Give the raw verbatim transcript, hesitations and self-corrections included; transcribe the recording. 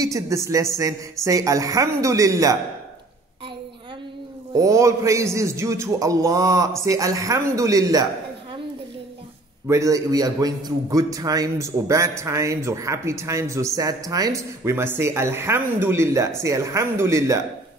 This lesson, say Alhamdulillah. Alhamdulillah. All praise is due to Allah. Say Alhamdulillah. Alhamdulillah. Whether we are going through good times or bad times or happy times or sad times, we must say Alhamdulillah. Say Alhamdulillah.